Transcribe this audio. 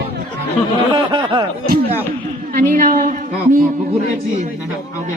อันนี้เรา ก็ มี ขอบพระคุณ FC นะครับเอาแบบ